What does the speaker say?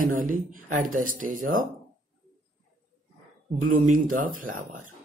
Finally, at the stage of blooming the flower.